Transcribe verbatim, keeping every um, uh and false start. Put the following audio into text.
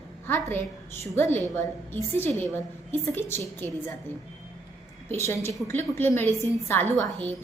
Heart rate, sugar level, E C G level ही सगळी check केली जाते. पेशंटचे कुठले कुठले मेडिसिन चालू आहे.